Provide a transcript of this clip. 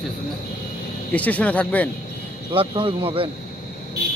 স্টেশনে থাকবেন, প্ল্যাটফর্মে ঘুমাবেন।